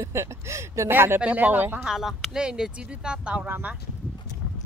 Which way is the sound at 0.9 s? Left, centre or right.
Right.